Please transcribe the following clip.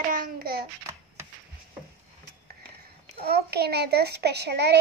வராங்க. ஓகே, நான் ஏதோ ஸ்பெஷலாக.